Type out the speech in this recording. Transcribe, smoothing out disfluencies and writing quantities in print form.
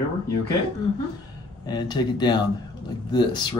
You okay? Mm-hmm. And take it down like this.